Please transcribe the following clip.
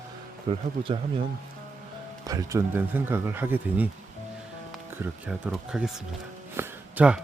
하고자 하면 발전된 생각을 하게 되니 그렇게 하도록 하겠습니다. 자.